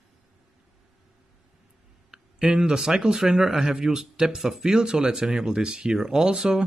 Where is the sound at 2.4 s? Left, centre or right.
Right.